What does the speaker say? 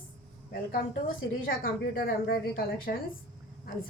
Welcome to Sirisha Computer Embroidery Collections and.